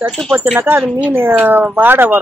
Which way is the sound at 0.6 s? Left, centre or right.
Right.